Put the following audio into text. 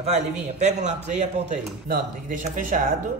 Vai, Livinha, pega um lápis aí e aponta aí. Não, tem que deixar fechado.